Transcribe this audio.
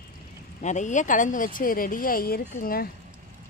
நிறைய கலந்து வச்சு ரெடியாக இருக்குங்க.